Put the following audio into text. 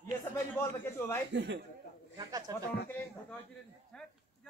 ये सब पहली बॉल पे कैसे हो भाई?